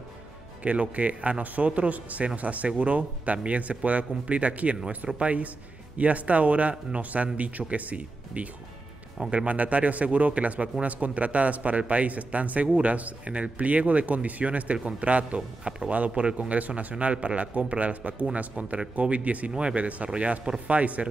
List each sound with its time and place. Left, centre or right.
0.7 s speech: right
20.4 s a man's voice: right
20.7 s speech: right